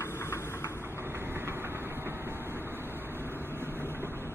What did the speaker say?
(no speech)